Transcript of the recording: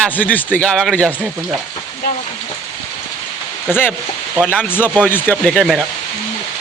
असं दिसतंय गावाकडे जास्त आहे, पण जरा कसं आहे, लांबचा सुद्धा पाऊस दिसतोय आपल्या कॅमेरा.